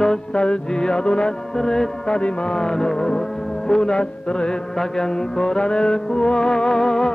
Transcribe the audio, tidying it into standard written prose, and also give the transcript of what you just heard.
Nostalgia d'una stretta di mano, una stretta che ancora nel cuore.